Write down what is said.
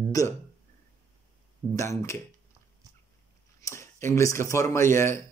D. Danke. Engleska forma je.